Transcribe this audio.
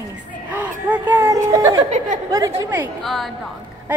Look at it. What did you make? A dog.